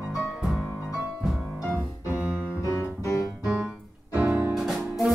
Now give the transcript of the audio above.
(no speech)